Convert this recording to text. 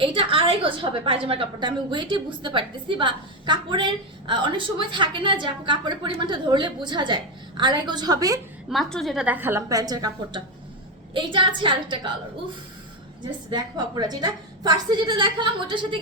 এইটা 2.5 গজ হবে পায়জামার কাপড়টা। আমি ওয়েটে বুঝতে পারতেছি, বা কাপড়ের অনেক সময় থাকে না যে আপু কাপড়ের পরিমাণটা ধরলে বোঝা যায়। 2.5 গজ হবে মাত্র যেটা দেখালাম প্যান্টের কাপড়টা। এইটা আছে আরেকটা কালার, উফ জাস্ট দেখো আপুরা, যেটা ফার্স্টে যেটা দেখালাম ওটার সাথে।